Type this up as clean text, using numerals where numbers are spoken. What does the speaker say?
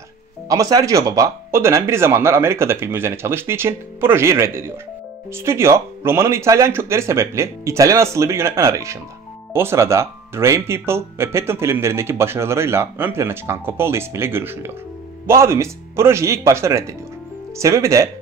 Ama Sergio Baba o dönem Bir Zamanlar Amerika'da filmi üzerine çalıştığı için projeyi reddediyor. Stüdyo, Roma'nın İtalyan kökleri sebeple İtalyan asıllı bir yönetmen arayışında. O sırada The Rain People ve Patton filmlerindeki başarılarıyla ön plana çıkan Coppola ismiyle görüşülüyor. Bu abimiz projeyi ilk başta reddediyor. Sebebi de